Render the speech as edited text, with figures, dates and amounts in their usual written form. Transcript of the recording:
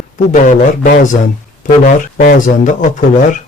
Bu bağlar bazen polar, bazen de apolar.